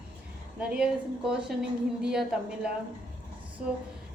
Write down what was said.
நிறைய கொஸ்டினிங் ஹிந்தியா தமிழா. ஸோ.